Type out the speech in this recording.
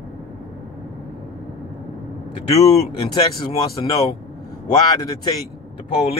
The dude in Texas wants to know, why did it take the police